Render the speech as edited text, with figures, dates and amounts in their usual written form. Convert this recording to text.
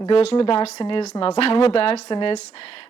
Göz mü dersiniz, nazar mı dersiniz?